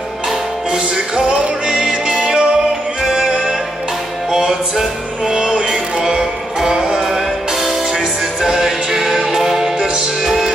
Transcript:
不是口里的永远，或承诺与关怀，却是在绝望的时。